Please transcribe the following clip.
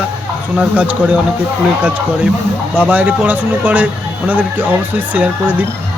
সোনার কাজ করে, অনেকে ফুলের কাজ করে বা বাইরে পড়াশুনো করে, ওনাদেরকে অবশ্যই শেয়ার করে দিন।